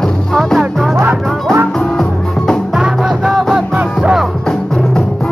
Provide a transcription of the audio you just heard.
Давай, давай, пошел!